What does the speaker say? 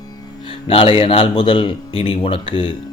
நாளைய நாள் முதல் இனி உனக்கு